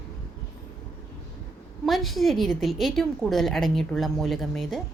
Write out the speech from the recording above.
മനുഷ്യ ശരീരത്തിൽ ഏറ്റവും കൂടുതൽ അടങ്ങിയിട്ടുള്ള മൂലകം ഏത്?